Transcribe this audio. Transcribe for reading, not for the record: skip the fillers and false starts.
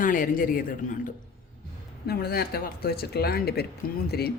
നാളികേരം ചെറിയത് ഇടുന്നുണ്ട്. നമ്മൾ നേരത്തെ വറുത്ത് വെച്ചിട്ടുള്ള അണ്ടിപ്പരിപ്പും മുന്തിരിയും.